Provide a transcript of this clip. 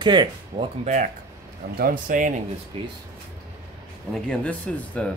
Okay, welcome back. I'm done sanding this piece. And again, this is the